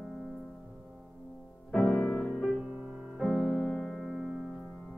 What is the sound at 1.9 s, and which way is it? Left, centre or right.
Music, centre.